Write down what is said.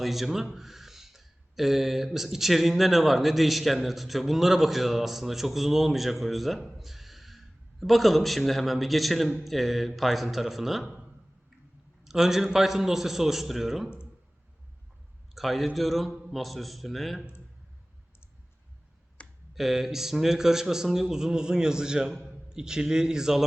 Sağlayıcımı. Mesela içeriğinde ne var, ne değişkenleri tutuyor. Bunlara bakacağız aslında. Çok uzun olmayacak o yüzden. Bakalım şimdi hemen bir geçelim Python tarafına. Önce bir Python dosyası oluşturuyorum. Kaydediyorum masa üstüne. E, isimleri karışmasın diye uzun uzun yazacağım. İkili hizalama.